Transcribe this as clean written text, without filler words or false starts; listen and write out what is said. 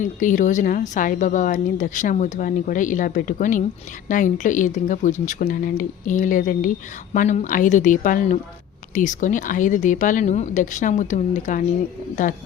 ఈ రోజున సాయిబాబా వారిని, దక్షిణామూర్తి వారిని కూడా ఇలా పెట్టుకొని నా ఇంట్లో ఏ విధంగా పూజించుకున్నానండి. ఏం లేదండి, మనం 5 దీపాలను తీసుకొని 5 దీపాలను దక్షిణామూర్తి ఉంది కానీ.